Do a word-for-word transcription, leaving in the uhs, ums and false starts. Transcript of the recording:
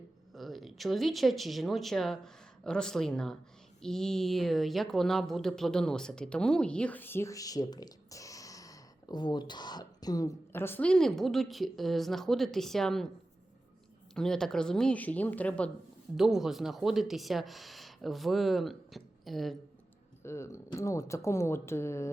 Чоловіча чи жіноча рослина, і як вона буде плодоносити. Тому їх всіх щеплять. От. Рослини будуть знаходитися, ну, я так розумію, що їм треба довго знаходитися в ну, такому от.